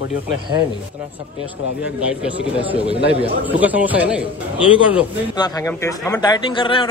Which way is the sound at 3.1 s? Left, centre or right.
Centre.